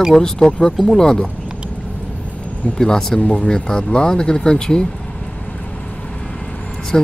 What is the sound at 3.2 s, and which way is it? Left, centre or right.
Speech, left.